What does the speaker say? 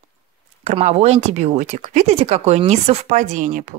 Кормовой антибиотик. Видите, какое несовпадение получилось?